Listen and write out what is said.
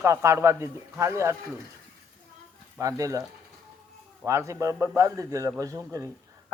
કાઢવા દીધું, ખાલી આટલું જ બાંધેલા, વાળથી બરાબર બાંધી દીધેલા. પછી શું કર્યું?